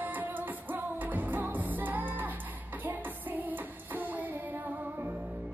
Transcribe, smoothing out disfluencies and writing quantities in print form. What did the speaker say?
Growing closer, can't seem to win it all.